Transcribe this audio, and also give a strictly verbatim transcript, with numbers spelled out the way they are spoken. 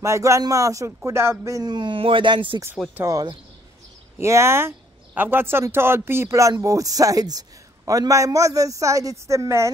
My grandma should, could have been more than six foot tall. Yeah? I've got some tall people on both sides. On my mother's side, it's the men.